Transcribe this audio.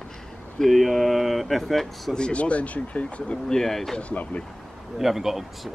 The FX, I think it was. Suspension keeps it all in. Yeah, it's just lovely. You haven't got to sort